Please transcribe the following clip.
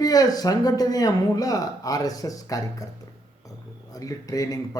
ಸಂಘಟನೆಯ ಮೂಲ RSS ಕಾರ್ಯಕರ್ತರು. ಅವರು ಅಲ್ಲಿ ಟ್ರೈನಿಂಗ್.